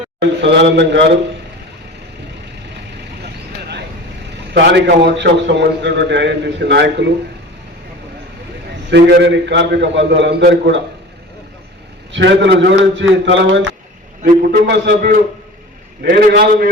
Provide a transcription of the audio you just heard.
సదానందం గారు, స్థానిక వర్క్షాప్ సంబంధించినటువంటి ఐఎన్టీయూసీ నాయకులు, సింగరేణి కార్మిక బంధువులందరికీ కూడా చేతులు జోడించి తల వంచి మీ కుటుంబ సభ్యులు నేను కాదు, మీ.